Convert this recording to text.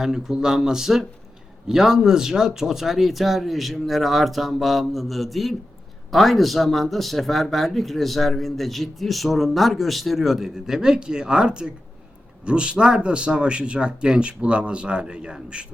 Kullanması yalnızca totaliter rejimlere artan bağımlılığı değil, aynı zamanda seferberlik rezervinde ciddi sorunlar gösteriyor dedi. Demek ki artık Ruslar da savaşacak genç bulamaz hale gelmiş.